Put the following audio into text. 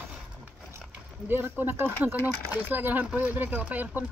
Hindi aircon na ka kuno. Di sila ganahan puyo dire kay wa pa aircon.